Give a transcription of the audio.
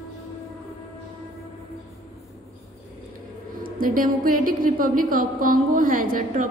The Democratic Republic of Congo has a